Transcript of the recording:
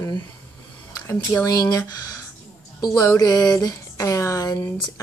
I'm feeling bloated and